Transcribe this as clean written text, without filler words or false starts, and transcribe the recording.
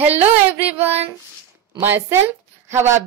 Hello everyone, myself Hawa.